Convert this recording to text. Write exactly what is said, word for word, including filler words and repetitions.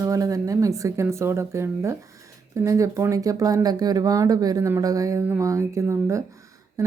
അതുപോലെ തന്നെ മെക്സിക്കൻ സോഡൊക്കെ ഉണ്ട്. പിന്നെ ജപ്പോണിക്ക പ്ലാന്റൊക്കെ ഒരുപാട് പേര് നമ്മുടെ കയ്യിൽ നിന്ന് വാങ്ങിക്കുന്നുണ്ട്.